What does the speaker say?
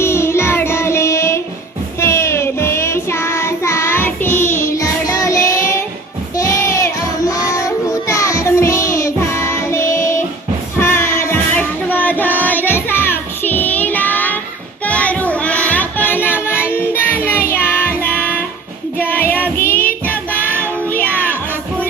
लढले, ते देशासाठी लढले, ते अमर हुतात्मे झाले. हा राष्ट्रध्वज साक्षीला करू आपण वंदन याला, जय गीत गाऊया.